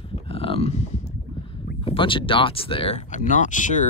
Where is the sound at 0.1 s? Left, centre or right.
Centre.